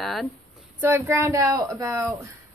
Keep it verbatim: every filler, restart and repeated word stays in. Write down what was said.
Bad. So I've ground out about